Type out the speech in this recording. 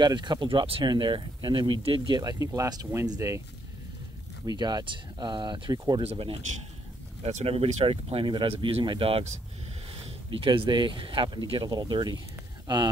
Got a couple drops here and there, and then we did get, I think last Wednesday, we got 3/4 of an inch. That's when everybody started complaining that I was abusing my dogs because they happened to get a little dirty.